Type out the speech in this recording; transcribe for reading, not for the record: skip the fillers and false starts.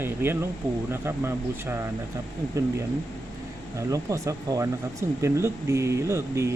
เหรียญหลวงปู่นะครับมาบูชานะครับ ซึ่งเป็นเหรียญ หลวงพ่อสาครนะครับ ซึ่งเป็นฤกษ์ดีเลิกดี